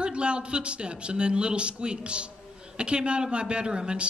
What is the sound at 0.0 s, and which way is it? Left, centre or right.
A man's voice, right.